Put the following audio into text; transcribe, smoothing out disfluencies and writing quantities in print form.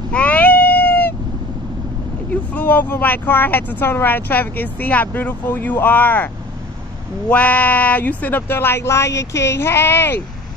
Hey! You flew over my car. I had to turn around in traffic and see how beautiful you are. Wow, you sit up there like Lion King. Hey!